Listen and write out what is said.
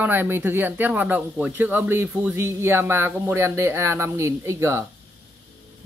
Này mình thực hiện test hoạt động của chiếc âm ly Fujiyama có model DA5000XG.